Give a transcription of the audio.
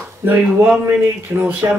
Noi uomini che non siamo